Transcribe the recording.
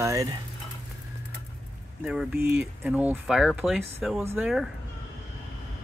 There would be an old fireplace that was there.